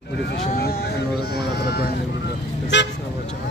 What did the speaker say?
Beautiful and welcome another brand new video. Please subscribe our channel.